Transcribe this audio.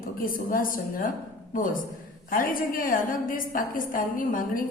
તો કે સુભાષચંદ્ર બોઝ. ખાલી જગ્યાએ અલગ દેશ પાકિસ્તાનની માંગણી.